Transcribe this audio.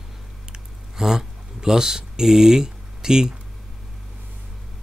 ها plus A T.